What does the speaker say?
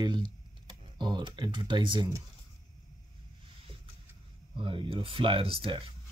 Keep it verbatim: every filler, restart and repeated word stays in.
Or advertising, uh, you know, flyers there.